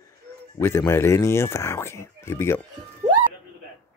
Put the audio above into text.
With the Millennium Falcon. Here we go.